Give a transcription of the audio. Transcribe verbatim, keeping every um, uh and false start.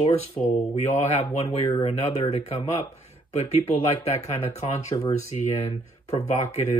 Resourceful. We all have one way or another to come up, but people like that kind of controversy and provocative.